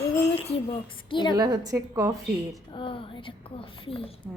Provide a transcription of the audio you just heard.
এগুলো কি বক্স? কি এগুলো হচ্ছে কফির। ও, এটা কফি।